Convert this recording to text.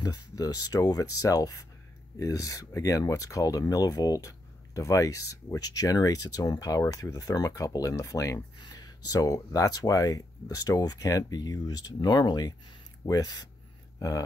The stove itself is, again, what's called a millivolt device, which generates its own power through the thermocouple in the flame. So that's why the stove can't be used normally with